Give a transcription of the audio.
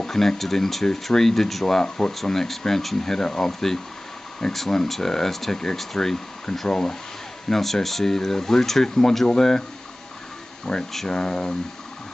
Connected into three digital outputs on the expansion header of the excellent Aztek X3 controller. You can also see the Bluetooth module there, which